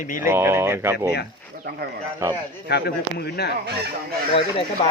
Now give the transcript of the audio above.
มีเล่นกันเลยเนี่ย อ๋อครับผม แบบเนี้ย ครับ ครับได้60,000น่ะปล่อยไปได้สบาย